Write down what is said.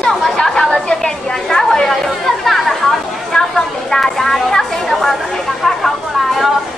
是我们小小的见面礼，待会有更大的好礼要送给大家，听到声音的朋友都可以赶快跑过来哦。